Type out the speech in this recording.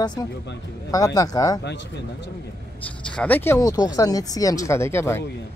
Yo'q, bank. Faqat naqa? Bank chiqmaydi ancha bunga. Chiqadi aka, u 90 nechisiga ham chiqadi aka bank.